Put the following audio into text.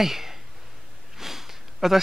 私。